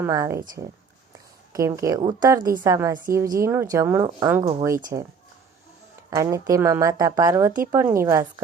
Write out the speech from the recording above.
આવે છે, કેમ કે ઉત્તર દિશામાં શિવજીનું જમણું અંગ હોય છે અને તેમાં માતા પાર્વતી પણ નિવાસ.